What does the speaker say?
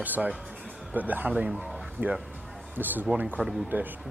I say. But the Haleem, yeah, this is one incredible dish.